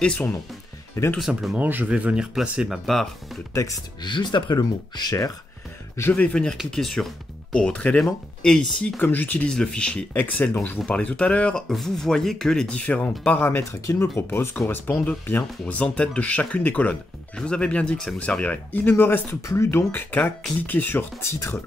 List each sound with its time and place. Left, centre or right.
1.0 s speech: left
1.6 s speech: right
2.7 s speech: centre
4.0 s speech: left
6.1 s speech: centre
6.7 s speech: centre
7.5 s speech: centre
9.0 s speech: left
9.5 s speech: centre
11.7 s speech: centre
18.4 s speech: left
19.4 s speech: left